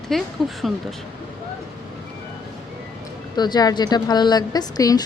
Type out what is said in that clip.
খুব সুন্দর। তো যার যেটা ভালো লাগবে স্ক্রিন।